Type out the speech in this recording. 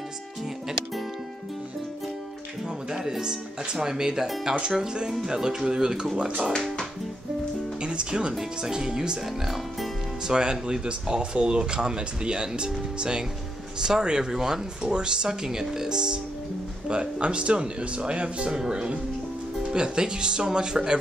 I just can't edit it. And the problem with that is, that's how I made that outro thing that looked really, really cool, I thought. And it's killing me because I can't use that now. So I had to leave this awful little comment at the end saying, sorry everyone for sucking at this. But I'm still new, so I have some room. But yeah, thank you so much for everything.